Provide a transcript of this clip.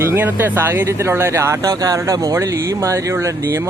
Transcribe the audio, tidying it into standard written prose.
ഇങ്ങനത്തെ സാഹചര്യത്തിലുള്ള ഒരു ആട്ടോക്കാരുടെ മുകളിൽ ഈ മാതിരിയുള്ള നിയമം.